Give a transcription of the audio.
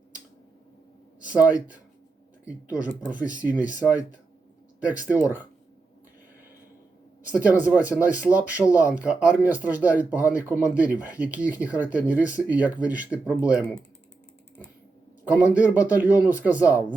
Сайт, такий теж професійний сайт Тексти.орг. Стаття називається "Найслабша ланка. Армія страждає від поганих командирів. Які їхні характерні риси і як вирішити проблему?" Командир батальйону сказав: